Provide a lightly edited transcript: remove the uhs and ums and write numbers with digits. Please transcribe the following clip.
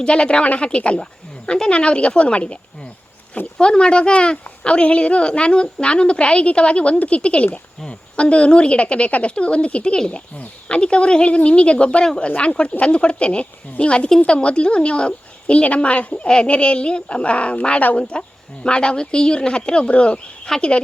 ಜಲದ್ರಾವಣ ಹಾಕ್ಲಿಕ್ಕಲ್ವಾ ಅಂತ ನಾನು ಅವರಿಗೆ ಫೋನ್ ಮಾಡಿದೆ. ಹಾಗೆ ಫೋನ್ ಮಾಡುವಾಗ ಅವರು ಹೇಳಿದರು, ನಾನೊಂದು ಪ್ರಾಯೋಗಿಕವಾಗಿ ಒಂದು ಕಿಟ್ ಕೇಳಿದೆ, ಒಂದು 100 ಗಿಡಕ್ಕೆ ಬೇಕಾದಷ್ಟು ಒಂದು ಕಿಟ್ ಕೇಳಿದೆ. ಅದಕ್ಕೆ ಅವರು ಹೇಳಿದರು, ನಿಮಗೆ ಗೊಬ್ಬರ ನಾನು ತಂದು ಕೊಡ್ತೇನೆ, ನೀವು ಅದಕ್ಕಿಂತ ಮೊದಲು ನೀವು ಇಲ್ಲಿ ನಮ್ಮ ನೆರೆಯಲ್ಲಿ ಮಾಡಾವು ಅಂತ, ಮಾಡಾವು ಕಿಯ್ಯೂರಿನ ಹತ್ತಿರ ಒಬ್ಬರು ಹಾಕಿದವರು.